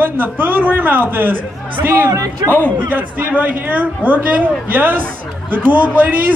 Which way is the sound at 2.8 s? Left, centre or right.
Right.